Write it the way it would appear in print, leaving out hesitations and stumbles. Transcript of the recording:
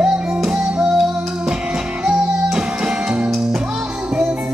(no speech)